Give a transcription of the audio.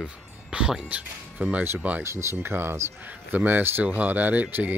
Pint for motorbikes and some cars. The mayor's still hard at it, digging.